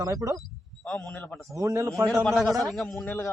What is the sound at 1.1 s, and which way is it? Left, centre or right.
Speech, left.